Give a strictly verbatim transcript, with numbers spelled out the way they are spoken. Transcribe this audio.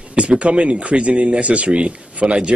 It's becoming increasingly necessary for Nigeria.